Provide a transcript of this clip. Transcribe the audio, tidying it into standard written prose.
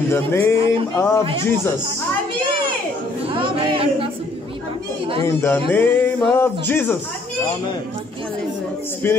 The name of Jesus. In the name of Jesus. Amen. Spirit.